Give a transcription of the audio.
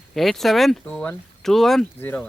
87 21 21 01.